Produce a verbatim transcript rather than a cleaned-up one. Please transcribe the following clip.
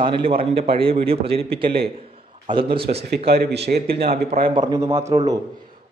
ചാനലിൽ പറഞ്ഞതിന്റെ പഴയ വീഡിയോ പ്രചരിപ്പിക്കല്ലേ. അതൊന്നൊരു സ്പെസിഫിക്കായ ഒരു വിഷയത്തിൽ ഞാൻ അഭിപ്രായം പറഞ്ഞു എന്ന് മാത്രമേ ഉള്ളൂ.